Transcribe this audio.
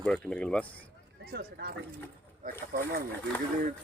বড় একটি মৃগেল মাছ।